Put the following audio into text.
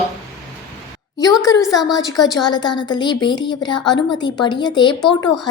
ಯುವಕರು ಸಾಮಾಜಿಕ ಜಾಲತಾಣದಲ್ಲಿ ಬೇರೆಯವರ ಅನುಮತಿ ಪಡೆಯದೆ ಫೋಟೋ.